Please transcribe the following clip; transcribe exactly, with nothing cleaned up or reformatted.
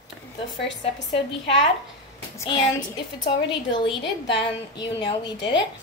The first episode we had. It's crappy. And if it's already deleted, then you know we did it.